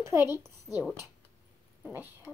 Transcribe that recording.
Pretty cute.